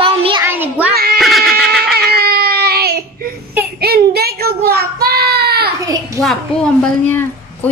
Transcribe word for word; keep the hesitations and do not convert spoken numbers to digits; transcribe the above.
Me ay guwapa. Hindi ko gwapa. Gwapo, hambal niya.